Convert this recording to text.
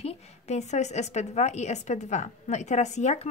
Więc to jest sp2 i sp2. No i teraz jak